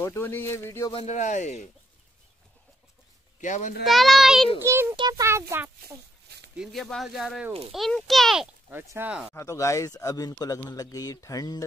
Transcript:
Photo नहीं, ये video बन रहा है। क्या बन रहा है? चलो इनके पास जाते हैं। किनके पास जा रहे हो? इनके। अच्छा हाँ, तो गाइस अब इनको लगने लग गई है ठंड।